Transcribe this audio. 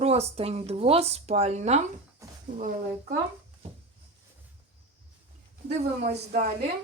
Простинь двоспальна, велика. Дивимось далі.